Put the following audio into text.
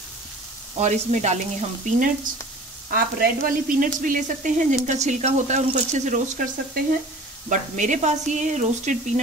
और इसमें डालेंगे हम पीनट्स। आप रेड वाली पीनट्स भी ले सकते हैं, जिनका छिलका होता है उनको अच्छे से रोस्ट कर सकते हैं, बट मेरे पास ये रोस्टेड पीनट।